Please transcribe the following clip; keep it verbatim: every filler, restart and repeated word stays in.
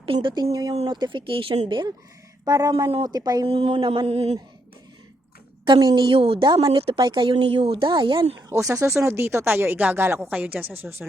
Pindutin nyo yung notification bell para ma-notify mo naman kami ni Yuda. Ma-notify kayo ni Yuda. Ayan. O sa susunod dito tayo, igagala ko kayo dyan sa susunod.